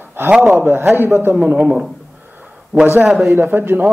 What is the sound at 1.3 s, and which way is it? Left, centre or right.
Speech, right.